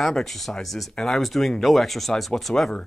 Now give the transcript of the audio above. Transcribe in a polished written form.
Ab exercises, and I was doing no exercise whatsoever.